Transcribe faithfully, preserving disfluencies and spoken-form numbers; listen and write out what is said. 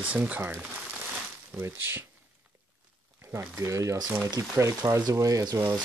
SIM card, which is not good. You also want to keep credit cards away as well as